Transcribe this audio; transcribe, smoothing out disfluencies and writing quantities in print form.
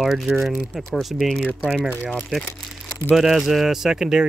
Larger and of course being your primary optic. But as a secondary